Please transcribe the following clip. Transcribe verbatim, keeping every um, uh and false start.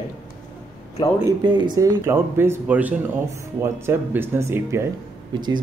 Cloud A P I is a cloud-based version of WhatsApp Business A P I, which is